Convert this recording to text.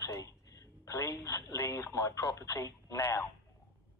Please leave my property now.